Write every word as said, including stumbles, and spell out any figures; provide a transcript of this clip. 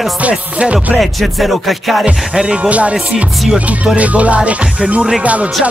Stress, zero pregi e zero calcare. È regolare, sì zio, è tutto regolare. Che non regalo già.